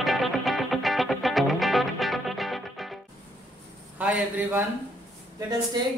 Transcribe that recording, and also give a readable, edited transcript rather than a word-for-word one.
Hi everyone, let us take